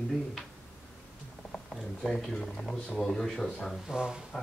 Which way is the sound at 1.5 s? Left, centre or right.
Centre.